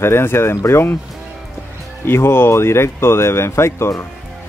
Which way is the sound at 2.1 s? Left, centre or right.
Left.